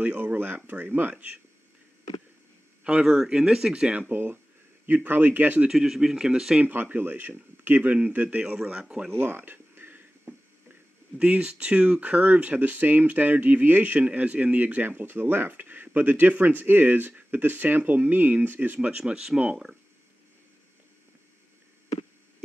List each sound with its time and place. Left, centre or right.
0.0 s speech: right
2.8 s speech: right
4.1 s speech: right
5.7 s speech: centre
6.6 s speech: right
9.2 s a sound: right
11.1 s speech: right
18.8 s speech: right